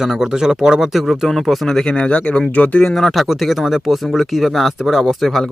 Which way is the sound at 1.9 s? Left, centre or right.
Left.